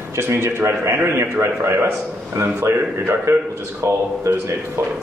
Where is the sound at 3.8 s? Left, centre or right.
Right.